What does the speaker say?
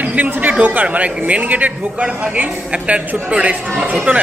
Film city ঢোকার মানে main গেটে ঢোকার আগেই একটা ছোট্ট রেস্টুরেন্ট, ছোট্ট না।